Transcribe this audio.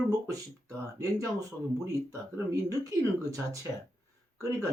먹고 싶다. 냉장고 속에 물이 있다. 그럼 이 느끼는 그 자체. 그러니까.